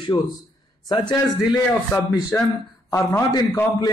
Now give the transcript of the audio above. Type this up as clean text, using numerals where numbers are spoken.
Issues such as delay of submission or not in compliance.